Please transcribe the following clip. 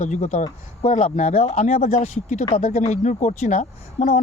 যোগ্যতা করে লাভ নাই। আমি আবার যারা শিক্ষিত তাদেরকে আমি ইগনোর করছি না, মানে।